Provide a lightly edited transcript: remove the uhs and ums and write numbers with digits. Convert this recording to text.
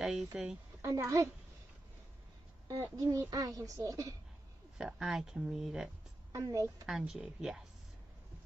Daisy. And I. Do you mean I can see it? So I can read it. And me. And you, yes.